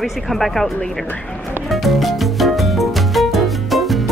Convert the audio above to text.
Obviously come back out later.